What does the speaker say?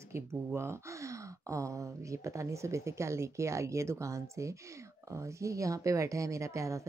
इसकी बुआ और ये पता नहीं सुबह से क्या लेके आई है दुकान से। और ये यहाँ पे बैठा है मेरा प्यारा सा।